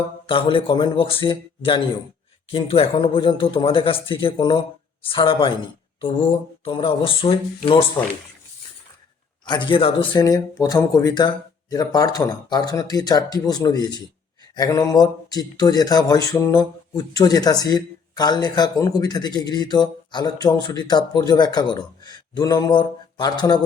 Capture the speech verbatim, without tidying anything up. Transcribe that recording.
তাহলে কমেন্ট বক্সে জানিও। কিন্তু এখনও পর্যন্ত তোমাদের কাছ থেকে কোনো সাড়া পাইনি, তবুও তোমরা অবশ্যই নোটস পাবে। আজকে দ্বাদশ শ্রেণীর প্রথম কবিতা যেটা প্রার্থনা, প্রার্থনা থেকে চারটি প্রশ্ন দিয়েছি। এক নম্বর, চিত্ত যেথা ভয়শূন্য উচ্চ যেথা শির, কার লেখা, কোন কবিতা থেকে গৃহীত, আলোচ্য অংশটির তাৎপর্য ব্যাখ্যা করো। দু নম্বর, প্রার্থনা।